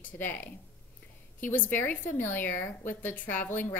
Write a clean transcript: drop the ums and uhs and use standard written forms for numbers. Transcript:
Today. He was very familiar with the traveling.